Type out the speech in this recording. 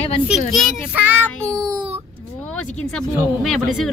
ວັນເກີດນ້ອງເທບໄທ. ຊິກິນຊາບູ. ໂອ້ ຊິກິນຊາບູ ແມ່ບໍ່ໄດ້ຊື້